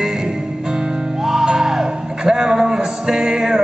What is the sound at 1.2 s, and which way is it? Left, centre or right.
Music, centre.